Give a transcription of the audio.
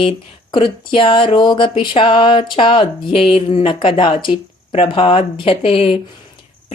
कृत्या रोगपिशाचाद्यैर्न कदाचित् प्रबाध्यते।